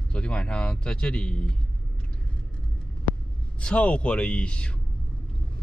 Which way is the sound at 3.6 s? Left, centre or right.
Left.